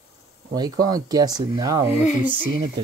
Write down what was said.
Well, you can't guess it now if you've seen it.